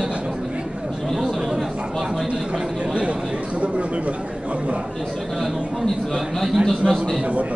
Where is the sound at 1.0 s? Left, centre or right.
Centre.